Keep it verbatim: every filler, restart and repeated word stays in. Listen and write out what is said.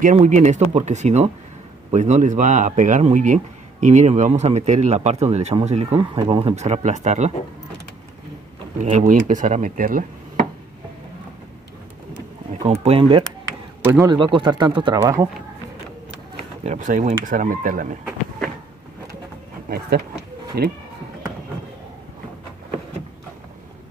Muy bien esto, porque si no, pues no les va a pegar muy bien. Y miren, vamos a meter en la parte donde le echamos silicón. Ahí vamos a empezar a aplastarla. Y ahí voy a empezar a meterla. Y como pueden ver, pues no les va a costar tanto trabajo. Mira, pues ahí voy a empezar a meterla, miren. Ahí está, miren.